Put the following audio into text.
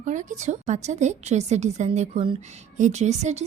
করা কিছু বাচ্চাদের ড্রেসের ডিজাইন দেখুন। এই ড্রেসের।